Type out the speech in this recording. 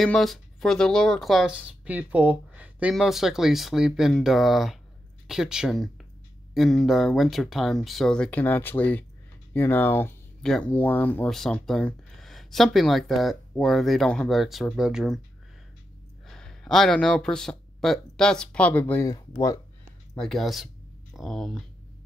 For the lower class people, they most likely sleep in the kitchen in the wintertime so they can actually, you know, get warm or something. Something like that, where they don't have an extra bedroom. I don't know, but that's probably what my guess.